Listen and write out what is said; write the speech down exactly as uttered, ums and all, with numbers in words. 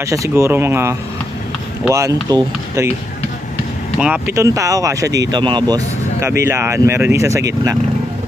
Kasya siguro mga one, two, three. Mga pitong tao kasya dito mga boss. Kabilaan, meron isa sa gitna.